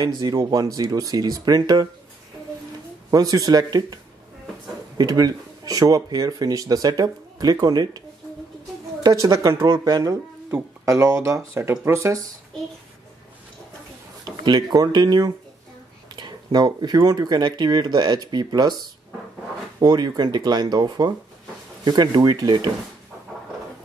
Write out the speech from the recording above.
9010 series printer. Once you select it, it will show up here, finish the setup. Click on it. Touch the control panel to allow the setup process. Click continue. Now if you want, you can activate the HP Plus or you can decline the offer. You can do it later.